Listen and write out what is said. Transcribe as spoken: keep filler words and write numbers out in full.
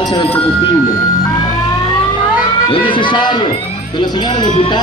Alza del combustible. Es necesario que los señores diputados